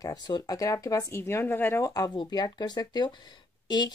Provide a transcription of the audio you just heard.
Capsule. अगर आपके पास इवियन वगैरह हो आप वो भी ऐड कर सकते हो। एक।